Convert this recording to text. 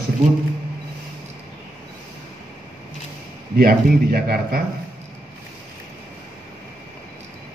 Tersebut diambil di Jakarta.